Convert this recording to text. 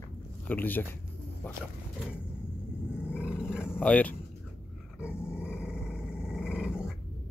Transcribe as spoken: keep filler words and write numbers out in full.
Hırlayacak. Bak. Hayır.